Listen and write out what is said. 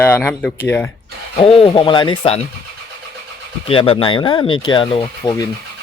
นะครับดูเกียร์ โอ้พวงมาลัยนิสสัน เกียร์แบบไหนนะ มีเกียร์ low four wheel.